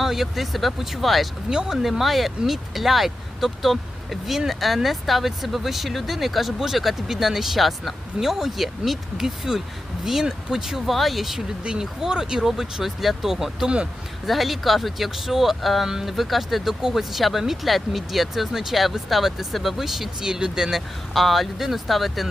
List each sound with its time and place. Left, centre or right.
0.0 s speech: centre
1.5 s speech: centre
11.3 s speech: centre
21.1 s speech: centre